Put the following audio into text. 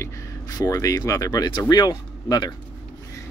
For the leather, but it's a real leather.